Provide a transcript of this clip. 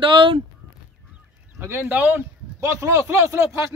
Down, again down. बहुत slow slow slow, fast.